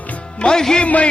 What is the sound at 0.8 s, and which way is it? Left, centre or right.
Music, left.